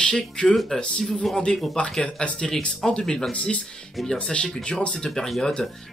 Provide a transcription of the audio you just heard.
Sachez que si vous vous rendez au parc Astérix en 2026, eh bien sachez que durant cette période,